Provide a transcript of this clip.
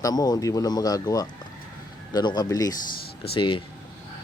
Mo, hindi mo na magagawa. Ganun kabilis. Kasi